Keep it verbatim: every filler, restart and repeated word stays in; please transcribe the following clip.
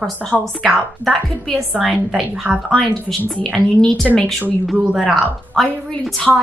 Across the whole scalp, that could be a sign that you have iron deficiency and you need to make sure you rule that out. Are you really tired?